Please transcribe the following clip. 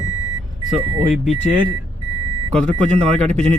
So ওই বিচের কতটুকু পর্যন্ত আমার গাড়ি পিছনে।